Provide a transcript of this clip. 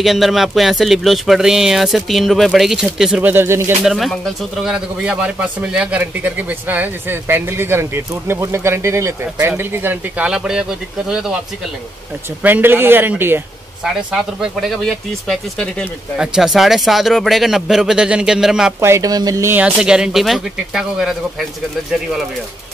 के अंदर में आपको यहाँ से लिपलोच पड़ रही है, यहाँ से 3 रुपए पड़ेगी, 36 रुपए दर्जन के अंदर में। मंगलसूत्र वगैरह देखो भैया हमारे पास से मिल जाएगा, गारंटी करके बेचना है, जैसे पैंडल की गारंटी है, टूटने फूटने की गारंटी नहीं लेते। पैंडल की गारंटी, काला पड़ेगा कोई दिक्कत हो जाए तो वापसी कर लेंगे। अच्छा, पैंडल की गारंटी है। 7.5 रुपए पड़ेगा भैया, 30-35 का रिटेल बिकता है। अच्छा, 7.5 रुपए पड़ेगा, 90 रुपए दर्जन के अंदर में आपको आइटमें मिलनी है यहाँ से गारंटी में। टिकटॉक वगैरह देखो फैंसी के अंदर जरी वाला भैया।